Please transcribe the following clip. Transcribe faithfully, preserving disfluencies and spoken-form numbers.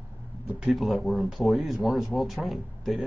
The people that were employees weren't as well trained. They